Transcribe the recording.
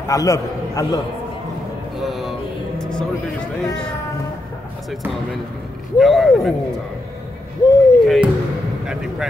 I love it. I love it. Some of the biggest things, I say time management. You gotta learn how to manage your time. You can't, after practice.